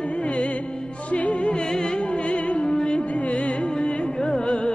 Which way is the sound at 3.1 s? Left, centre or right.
Left.